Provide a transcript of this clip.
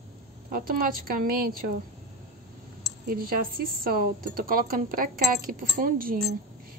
Automaticamente, ó, ele já se solta. Eu tô colocando pra cá, aqui pro fundinho.